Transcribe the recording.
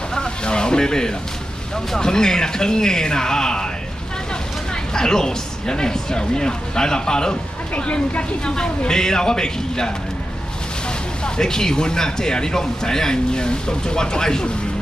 要啦，我买买啦，坑的啦，坑的啦，哎，太落死啊！你小影，来600咯。袂啦，我袂去啦。你气氛啊，这啊你拢毋知影伊啊，当作我足爱想伊。